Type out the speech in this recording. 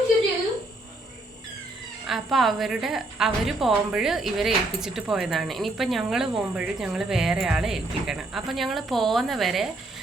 അപ്പോൾ അവർ പോകുമ്പോൾ ഇവരെ ഏൽപ്പിച്ചിട്ട് പോയതാണ്. ഇനിയിപ്പോൾ ഞങ്ങൾ പോകുമ്പോൾ ഞങ്ങൾ വേറെ ആളെ ഏൽപ്പിക്കണം. അപ്പോൾ ഞങ്ങൾ പോകുന്നവരെ